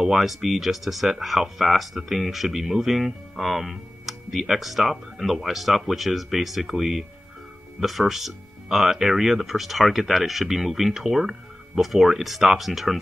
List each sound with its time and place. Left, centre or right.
0.0 s speech: centre